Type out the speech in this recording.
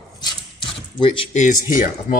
which is here.